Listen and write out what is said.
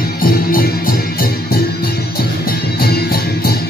(no speech)